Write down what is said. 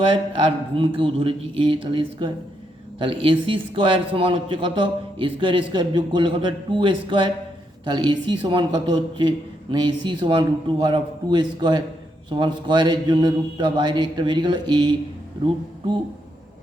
আর ভূমিকেও ধরেছি এ, তাহলে স্কোয়ার। তাহলে এসি স্কোয়ার সমান হচ্ছে কত? এ স্কোয়ার স্কোয়ার যোগ করলে কত? টু এ স্কোয়ার। তাহলে এসি সমান কত হচ্ছে না, এসি সমান root over of two A square সমান, স্কোয়ারের জন্য রুটটা বাইরে একটা বেরিয়ে গেল, এ রুট টু।